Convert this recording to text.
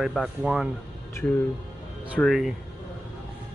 Right back 1, 2, 3.